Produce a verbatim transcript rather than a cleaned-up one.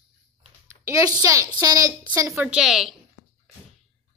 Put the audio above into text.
You're sent. Send it. Send it for Jay.